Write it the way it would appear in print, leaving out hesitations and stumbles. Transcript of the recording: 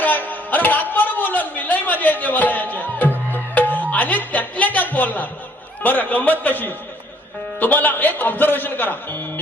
अरे रातभर बोलन मी, लय मजा येते मला याच्या. आणि त्यातल्या त्यात बोलणार. बरं, गंमत कशी, तुम्हाला एक ऑब्झर्वेशन करा.